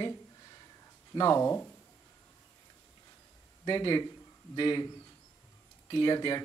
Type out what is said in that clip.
Now they clear their